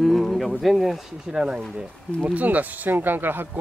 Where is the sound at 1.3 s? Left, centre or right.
Centre.